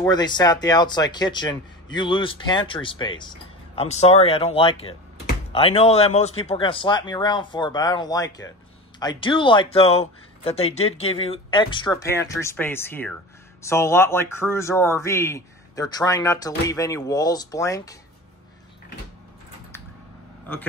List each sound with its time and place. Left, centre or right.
0.0 s speech: centre